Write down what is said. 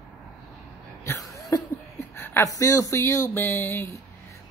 I feel for you, man.